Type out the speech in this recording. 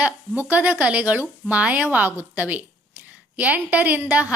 ಮುಖದ ಕಲೆಗಳು ಮಾಯವಾಗುತ್ತವೆ. 8ರಿಂದ.